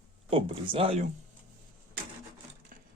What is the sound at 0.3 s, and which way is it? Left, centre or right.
Speech, right.